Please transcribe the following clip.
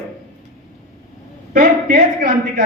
तर तेच क्रांतिकारी.